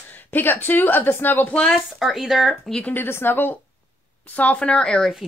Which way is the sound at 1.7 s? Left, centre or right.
Centre.